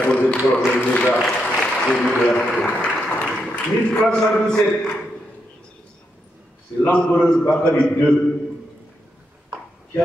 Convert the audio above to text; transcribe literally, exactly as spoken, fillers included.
Posé problème déjà mille trois cent dix-sept, c'est l'empereur Bakary deux.